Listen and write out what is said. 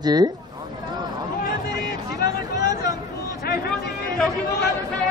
청년들이 지방을 떠나지 않고 잘 살 수 있게 여기로 가주세요.